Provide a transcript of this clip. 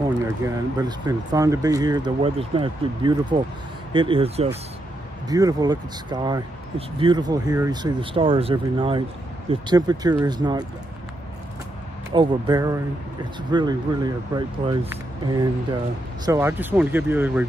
California again, but it's been fun to be here. The weather's been absolutely beautiful. It is just beautiful. Look at the sky. It's beautiful here. You see the stars every night. The temperature is not overbearing. It's really, really a great place. And so I just want to give you a